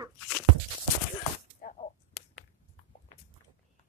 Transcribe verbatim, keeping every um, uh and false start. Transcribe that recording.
Uh-oh.